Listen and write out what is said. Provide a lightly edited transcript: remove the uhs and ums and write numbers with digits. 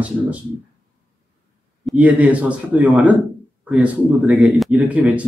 하시는 것입니다. 이에 대해서 사도 요한은 그의 성도들에게 이렇게 외칩니다.